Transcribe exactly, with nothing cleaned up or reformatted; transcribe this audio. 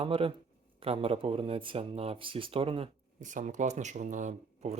Камери. Камера повернеться на всі сторони. І саме класно, що вона повертається.